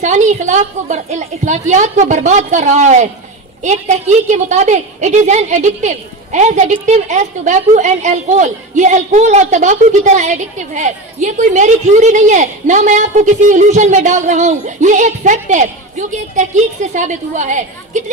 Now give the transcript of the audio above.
इंसानी अखलाकियात को बर्बाद कर रहा है। एक तहकीक के मुताबिक it is an addictive, as addictive as tobacco and alcohol। ये अल्कोहल और तंबाकू की तरह एडिक्टिव है। ये कोई मेरी थ्योरी नहीं है, ना मैं आपको किसी इल्यूजन में डाल रहा हूँ, ये एक फैक्ट है जो कि एक तहकीक से साबित हुआ है। कितने